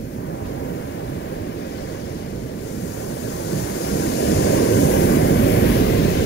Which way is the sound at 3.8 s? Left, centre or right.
Left.